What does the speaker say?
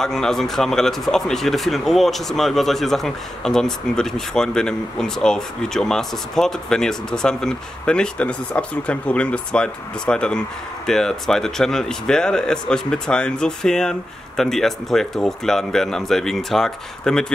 Also ein Kram relativ offen. Ich rede viel in Overwatches immer über solche Sachen. Ansonsten würde ich mich freuen, wenn ihr uns auf VGO Master supportet, wenn ihr es interessant findet. Wenn nicht, dann ist es absolut kein Problem. Des Weiteren der zweite Channel. Ich werde es euch mitteilen, sofern dann die ersten Projekte hochgeladen werden am selbigen Tag, damit wir